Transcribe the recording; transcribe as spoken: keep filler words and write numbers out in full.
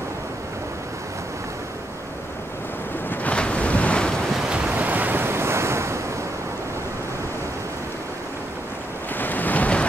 (no speech)